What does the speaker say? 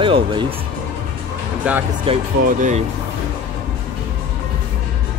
All these. And Dark Escape 4D.